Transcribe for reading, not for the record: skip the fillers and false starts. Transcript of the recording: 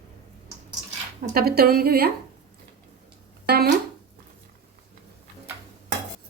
आता आपण तळून घेऊया. मग.